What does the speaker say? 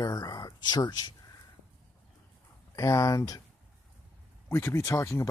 Church. And we could be talking about